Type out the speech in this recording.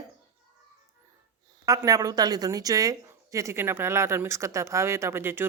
પાકને આપણે ઉતારી લીધો નીચે, જેથી કરીને આપણે હલાવતા મિક્સ કરતા ફાવે. તો આપણે જે ચૂર